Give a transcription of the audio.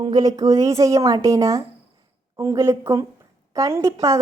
உங்களுக்கு உதவி செய்ய மாட்டேனா? உங்களுக்கும் கண்டிப்பாக.